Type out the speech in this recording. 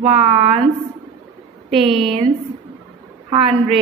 Ones, tens, hundred.